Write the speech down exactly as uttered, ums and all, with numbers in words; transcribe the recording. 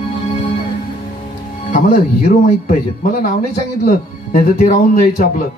आम्हाला हिरो माहीत पाहिजेत. मला नाव नाही सांगितलं, नाही तर ते राहून जायचं आपलं.